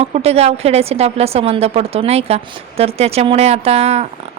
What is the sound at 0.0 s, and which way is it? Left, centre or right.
A woman's voice, right.